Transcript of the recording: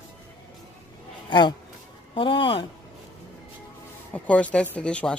Oh, hold on. Of course, that's the dishwasher.